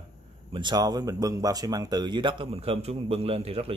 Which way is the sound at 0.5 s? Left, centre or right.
Centre.